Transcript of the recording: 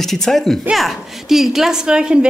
Sich die Zeiten. Ja, die Glasröhrchen.